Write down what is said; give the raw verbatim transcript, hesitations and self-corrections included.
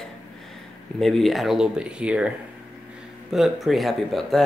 Maybe add a little bit here, but pretty happy about that.